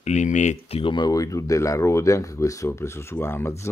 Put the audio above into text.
Li metti come vuoi tu della Rode, anche questo l'ho preso su Amazon.